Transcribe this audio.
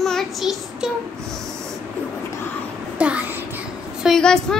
Sister, you will die. Die. So you guys.